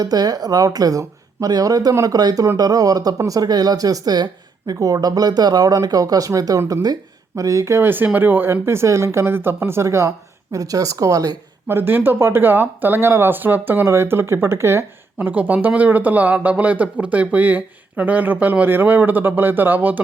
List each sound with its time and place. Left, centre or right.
0.0 s speech: right
11.7 s a woman's voice: right
15.3 s speech: centre